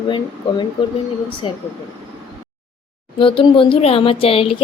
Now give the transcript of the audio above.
Comment করবেন এবং share করবেন। নতুন বন্ধুরা আমার চ্যানেলটিকে।